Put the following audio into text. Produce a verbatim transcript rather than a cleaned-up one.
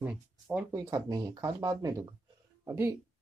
नहीं, और कोई खाद नहीं है, खाद बाद में दूंगा। अभी।